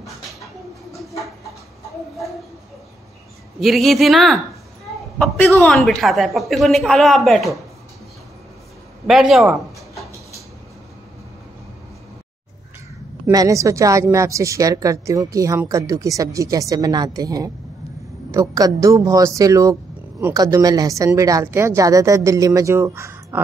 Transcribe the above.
गिर गई थी ना। पप्पी को कौन बिठाता है? पप्पी को निकालो, आप बैठो, बैठ जाओ आप। मैंने सोचा आज मैं आपसे शेयर करती हूँ कि हम कद्दू की सब्ज़ी कैसे बनाते हैं। तो कद्दू, बहुत से लोग कद्दू में लहसुन भी डालते हैं। ज़्यादातर दिल्ली में जो